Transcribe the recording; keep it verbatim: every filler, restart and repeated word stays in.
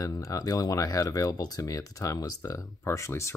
And uh, the only one I had available to me at the time was the partially